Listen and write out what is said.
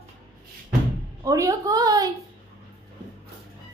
Oreo কই?